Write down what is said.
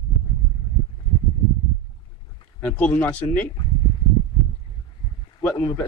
And pull them nice and neat. Wet them with a bit of